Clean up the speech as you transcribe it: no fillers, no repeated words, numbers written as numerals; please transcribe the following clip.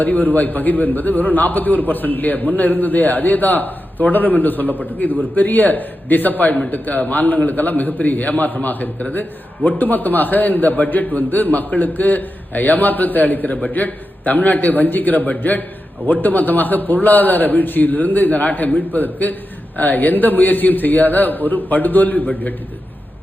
வரி வருவாய் பகிர்வு என்பது வெறும் 41% முன்ன இருந்ததே அதே தான் தொடரும் என்று சொல்லப்பட்டிருக்கு. இது ஒரு பெரிய டிசப்பாயின்மெண்ட், மாநிலங்களுக்கெல்லாம் மிகப்பெரிய ஏமாற்றமாக இருக்கிறது. ஒட்டுமொத்தமாக இந்த பட்ஜெட் வந்து மக்களுக்கு ஏமாற்றத்தை அளிக்கிற பட்ஜெட், தமிழ்நாட்டை வஞ்சிக்கிற பட்ஜெட், ஒட்டுமொத்தமாக பொருளாதார வீழ்ச்சியிலிருந்து இந்த நாட்டை மீட்பதற்கு எந்த முயற்சியும் செய்யாத ஒரு படுதோல்வி பட்ஜெட் இது.